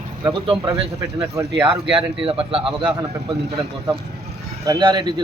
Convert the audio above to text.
ప్రభుత్వం ప్రవేశపెట్టినటువంటి 6 గ్యారంటీల పట్ల అవగాహన పెంపొందించడం కోసం రంగారెడ్డి జిల్లా.